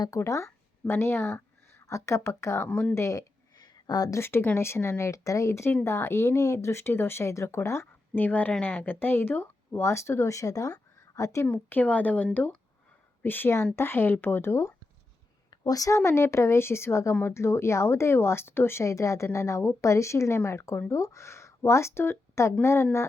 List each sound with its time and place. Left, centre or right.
0.2 s speech: left
0.9 s speech: left
1.8 s speech: left
2.6 s speech: left
2.9 s speech: left
4.2 s speech: left
7.3 s speech: left
8.1 s speech: left
9.7 s a woman's voice: left
11.5 s speech: left
13.2 s speech: left
16.0 s speech: left